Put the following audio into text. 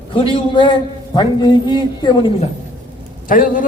그리움의 관계이기 때문입니다. 자녀들은.